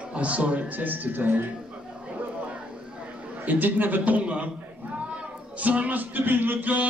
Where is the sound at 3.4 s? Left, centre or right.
Right.